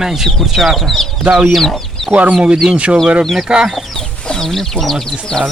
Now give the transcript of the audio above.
Менші курчата. Дав їм корму від іншого виробника, а вони понос дістали.